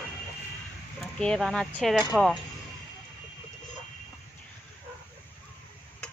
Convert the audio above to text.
কে বানাচ্ছে দেখো।